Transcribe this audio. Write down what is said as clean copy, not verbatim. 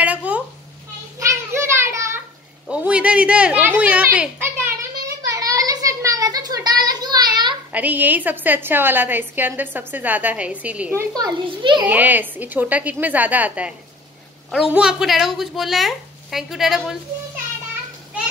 डैडा को। Thank you Dada. ओमू इधर इधर, ओमू यहाँ पे। पर डैडा मैंने बड़ा वाला सेट मांगा था, छोटा वाला क्यों आया? अरे यही सबसे अच्छा वाला था, इसके अंदर सबसे ज्यादा है इसीलिए। पॉलिश भी है। यस, ये छोटा किट में ज्यादा आता है। और ओमू आपको डैडा को कुछ बोलना है? Thank you डैडा बोल।